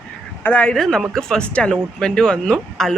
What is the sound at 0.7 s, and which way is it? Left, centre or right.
Speech, centre.